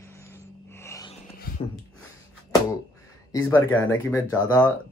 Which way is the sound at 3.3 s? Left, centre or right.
Centre.